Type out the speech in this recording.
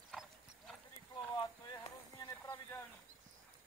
Nezrychlovat, to je hrozně nepravidelný.